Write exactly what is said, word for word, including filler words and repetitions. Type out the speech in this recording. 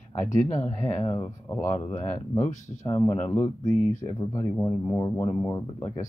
I did not have a lot of that. Most of the time when I looked these, everybody wanted more, wanted more. But like I